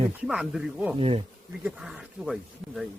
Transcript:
힘 안 들이고 예. 이렇게 다 할 수가 있습니다.